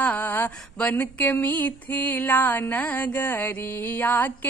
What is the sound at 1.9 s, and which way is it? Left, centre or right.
Mantra, left.